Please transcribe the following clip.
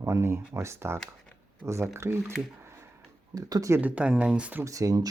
Вони ось так закриті. Тут є детальна інструкція, нічого.